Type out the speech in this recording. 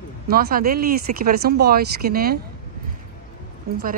Nossa, uma delícia aqui, parece um bosque, né?